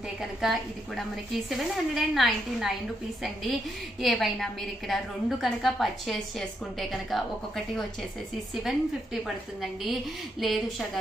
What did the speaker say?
కనుక ఇది కూడా మనకి 799 రూపీస్ అండి. ఏవైనా మీరు ఇక్కడ రెండు కనుక పర్చేస్ చేసుకుంటే కనుక ఒక్కొక్కటి వచ్చేసేసి 750 పడుతుందండి. లేదు.